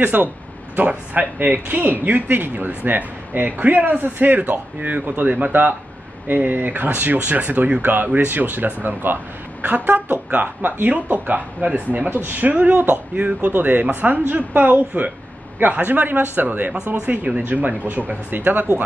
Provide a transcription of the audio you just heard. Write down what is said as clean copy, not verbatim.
の動画です。はい、キーンユーティリティのですね、クリアランスセールということで、また、悲しいお知らせというか、嬉しいお知らせなのか、型とか、色とかがですね、ちょっと終了ということで、30% オフが始まりましたので、その製品をね、順番にご紹介させていただこうか。